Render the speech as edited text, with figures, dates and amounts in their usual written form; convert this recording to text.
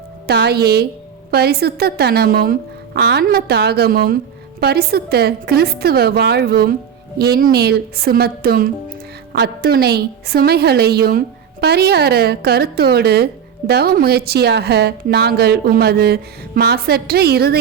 தாயே, பரிசுத்தத்தனமும் ஆன்ம தாகமும் பரிசுத்த கிறிஸ்துவ வாழ்வும் என்மேல் சுமத்தும். அத்துணை சுமைகளையும் பரிகார கருத்தோடு தவ முயற்சியாக நாங்கள் உமது மாசற்ற இருதய.